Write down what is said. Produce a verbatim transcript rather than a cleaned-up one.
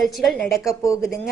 நிகழ்ச்சிகள் நடக்க போகுதுங்க.